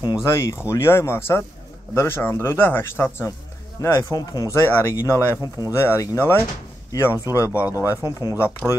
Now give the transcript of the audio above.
15 холиай, мақсад дараш Android, 800 сум. Не, iPhone 15 оригинал, iPhone 15 оригинал, иам зурай, бардор. iPhone 15 Pro.